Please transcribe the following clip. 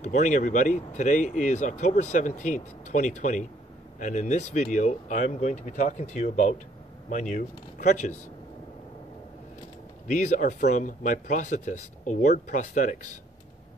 Good morning, everybody. Today is October 17th, 2020, and in this video, I'm going to be talking to you about my new crutches. These are from my prosthetist, Award Prosthetics.